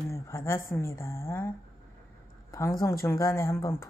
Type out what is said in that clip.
받았습니다. 방송 중간에 한번.